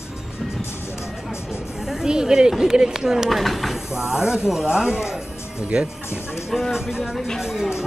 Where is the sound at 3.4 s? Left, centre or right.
Centre.